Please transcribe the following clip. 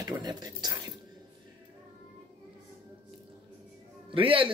I don't have that time. Really.